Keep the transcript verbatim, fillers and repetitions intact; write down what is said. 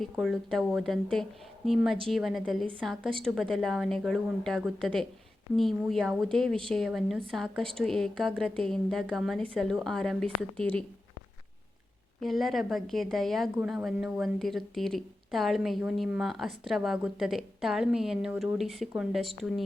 ಕೊಳ್ಳುತ್ತಾ ಹೋದಂತೆ ನಿಮ್ಮ ಜೀವನದಲ್ಲಿ ಸಾಕಷ್ಟು ಬದಲಾವಣೆಗಳು ಉಂಟಾಗುತ್ತದೆ. ನೀವು ಯಾವುದೇ ವಿಷಯವನ್ನು ಸಾಕಷ್ಟು ಏಕಾಗ್ರತೆಯಿಂದ ಗಮನಿಸಲು ಆರಂಭಿಸುತ್ತೀರಿ. ಎಲ್ಲರ ಬಗ್ಗೆ ದಯಾಗುಣವನ್ನು ಹೊಂದಿರುತ್ತೀರಿ. ತಾಳ್ಮೆಯು ನಿಮ್ಮ ಅಸ್ತ್ರವಾಗುತ್ತದೆ. ತಾಳ್ಮೆಯನ್ನು ರೂಢಿಸಿಕೊಂಡಷ್ಟು.